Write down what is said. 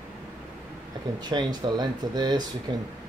I can change the length of this. You can